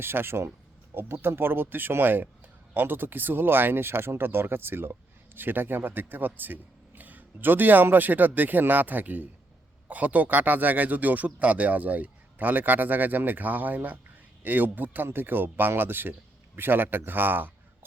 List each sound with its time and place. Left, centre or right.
0.0 s speech: right